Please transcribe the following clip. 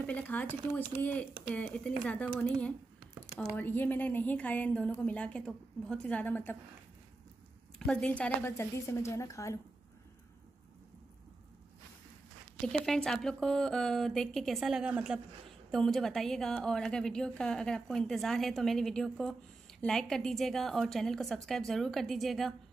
पहले खा चुकी हूँ इसलिए इतनी ज़्यादा वो नहीं है, और ये मैंने नहीं खाया इन दोनों को मिला के, तो बहुत ही ज़्यादा मतलब बस दिल चाह रहा है बस जल्दी से मैं जो है ना खा लूँ। ठीक है फ्रेंड्स, आप लोग को देख के कैसा लगा मतलब तो मुझे बताइएगा। और अगर वीडियो का अगर आपको इंतज़ार है तो मेरी वीडियो को लाइक कर दीजिएगा और चैनल को सब्सक्राइब ज़रूर कर दीजिएगा।